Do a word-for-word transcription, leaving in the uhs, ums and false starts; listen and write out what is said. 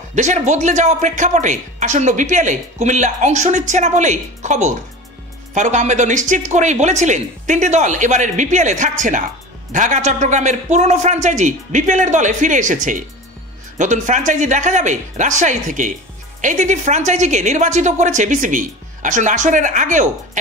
দেশের বদলে যাওয়া প্রেক্ষাপটে আসন্ন বিপিএলে কুমিল্লা অংশ নিচ্ছে না বলেই খবর। ফারুক আহমেদও নিশ্চিত করেই বলেছিলেন, তিনটি দল এবারের বিপিএলে থাকছে না। ঢাকা, চট্টগ্রামের পুরনো ফ্র্যাঞ্চাইজি বিপিএলের দলে ফিরে এসেছে। নতুন ফ্র্যাঞ্চাইজি দেখা যাবে রাজশাহী থেকে। এই তিনটি ফ্র্যাঞ্চাইজিকে নির্বাচিত করেছে বিসিবি। আসন্ন আসরের আগেও।